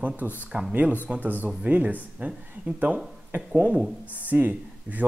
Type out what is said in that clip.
Quantos camelos, quantas ovelhas, né? Então, é como se